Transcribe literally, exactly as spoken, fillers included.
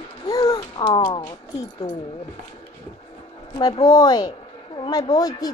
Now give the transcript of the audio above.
Oh, Tito. My boy. My boy, Tito.